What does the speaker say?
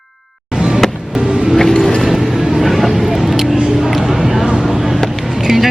굉장히.